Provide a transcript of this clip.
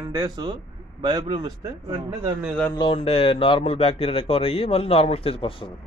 10 days బయోబ్లూమ్ ఇస్తే వెంటనే దానిలో ఉండే normal bacteria recover అయ్యి మళ్ళీ నార్మల్ స్టేజ్కి వస్తుంది.